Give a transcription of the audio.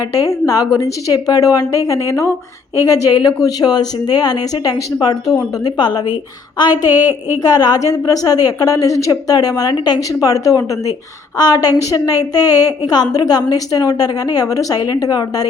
అంటే నా గురించి చెప్పాడు అంటే ఇక నేను ఇక జైల్లో కూర్చోవాల్సిందే అనేసి టెన్షన్ పడుతూ ఉంటుంది పల్లవి. అయితే ఇక రాజేంద్ర ప్రసాద్ ఎక్కడ నిజం చెప్తాడేమోనని టెన్షన్ పడుతూ ఉంటుంది. ఆ టెన్షన్ అయితే ఇక అందరూ గమనిస్తూనే ఉంటారు కానీ ఎవరు సైలెంట్గా ఉంటారు.